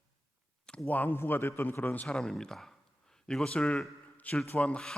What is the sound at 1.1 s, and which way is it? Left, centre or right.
Speech, left.